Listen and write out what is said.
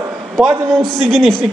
Pode não significar.